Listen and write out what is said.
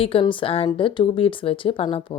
Sequence and 2 beads வச்சு பண்ண போகிறோம்.